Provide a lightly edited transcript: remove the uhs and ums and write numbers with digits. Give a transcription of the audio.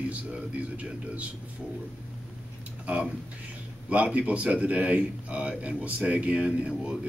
These agendas forward. A lot of people have said today, and will say again, and will.